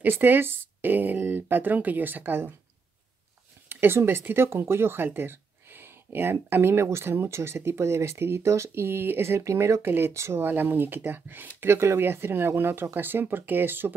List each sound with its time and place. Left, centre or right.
0.0 s speech: right
3.6 s speech: right
10.1 s speech: right
10.4 s speech: right
12.0 s speech: right